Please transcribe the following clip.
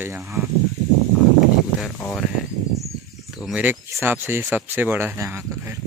यहाँ आखिरी उधर और है, तो मेरे हिसाब से ये सबसे बड़ा है यहाँ का घर।